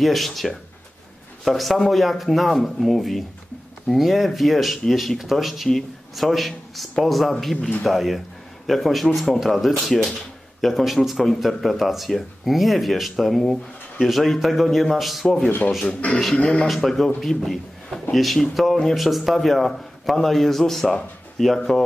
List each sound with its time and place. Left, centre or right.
0.0 s speech: centre
16.3 s speech: left
16.6 s a man's voice: centre